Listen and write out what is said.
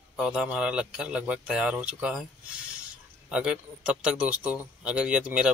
पौधा हमारा लगकर लगभग तैयार हो चुका है। अगर तब तक दोस्तों, अगर यदि मेरा